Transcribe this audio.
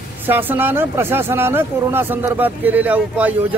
शासनानं, प्रशासनानं कोरोना संदर्भात केलेल्या उपाययोजना.